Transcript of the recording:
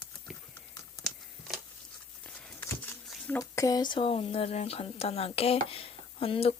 이렇게 해서 오늘은 간단하게 완두.